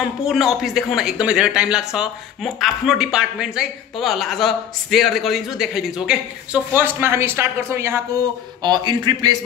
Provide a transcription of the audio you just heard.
सम्पूर्ण अफिस देखाउन एकदमै धेरै टाइम लाग्छ। म आफ्नो डिपार्टमेन्ट चाहिँ तपाईँहरूलाई आज सेयर गरिदिन्छु, देखाइदिन्छु। ओके, सो फर्स्टमा हामी स्टार्ट गर्छौँ यहाँको इन्ट्री प्लेस।